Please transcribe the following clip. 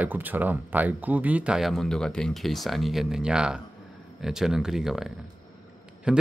발굽처럼 발굽이 다이아몬드가 된 케이스 아니겠느냐. 저는 그렇게 봐요.